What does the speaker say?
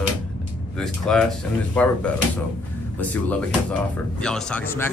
This class and this barber battle. So let's see what Lubbock has to offer. Y'all was talking smack.